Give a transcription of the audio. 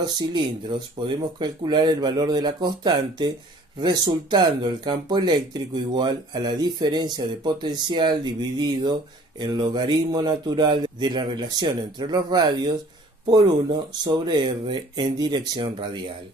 Los cilindros podemos calcular el valor de la constante, resultando el campo eléctrico igual a la diferencia de potencial dividido el logaritmo natural de la relación entre los radios por 1 sobre R en dirección radial.